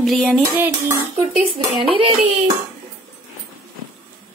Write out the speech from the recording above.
Biryani ready. குட்டீஸ் biryani ready.